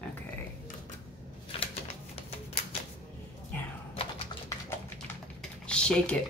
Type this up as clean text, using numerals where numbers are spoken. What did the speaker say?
Okay. Now, shake it.